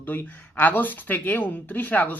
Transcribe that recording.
14ই August থেকে 29শে August.